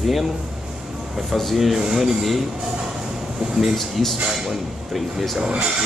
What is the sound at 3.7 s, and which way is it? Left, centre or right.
Speech, centre.